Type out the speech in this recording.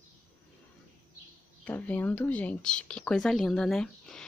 Tá vendo, gente? Que coisa linda, né?